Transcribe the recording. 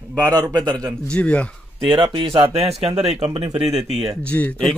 12 रुपए दर्जन। जी भैया। 13 पीस आते हैं इसके अंदर, एक कंपनी फ्री देती है जी। एक।